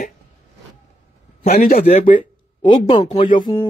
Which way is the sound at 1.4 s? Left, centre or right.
Left.